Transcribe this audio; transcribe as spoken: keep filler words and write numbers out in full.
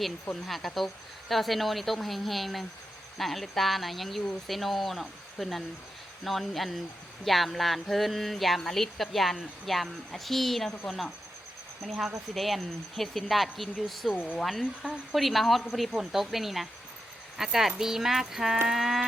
เห็นฝนหากระตก แต่ว่าเซโนนี่ตกมาแห้งๆหนึง นางอลิตาน่ะยังอยู่เซโนเนาะเพิ่นนั่นนอนอันยามหลานเพิ่นยามอลิศกับยานยามอาชีเนาะทุกคนเนาะ วันนี้เฮาก็สิได้อันเฮ็ดสินดาดกินอยู่สวนพอดีมาฮอดก็พอดีฝนตกด้วยนี่นะ อากาศดีมากค่ะ